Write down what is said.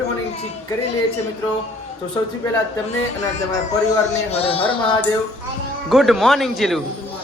Morning કરી લઈએ છીએ મિત્રો. તો સૌથી પહેલા તમને અને તમારા પરિવારને Har Har Mahadev. Good morning Jilu.